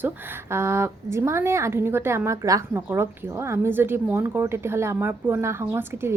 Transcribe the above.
যিমানে আধুনিকতাই আমাক গ্ৰাস নকৰক কিয়, আমি যদি মন কৰোঁ তেতিয়াহ'লে আমাৰ পুৰণা সংস্কৃতি।